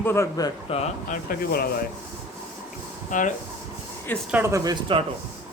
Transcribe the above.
থাকবে একটা, আরেকটা কি বলা যায়, আর স্ট্রাটো থাকবে, স্ট্রাটো।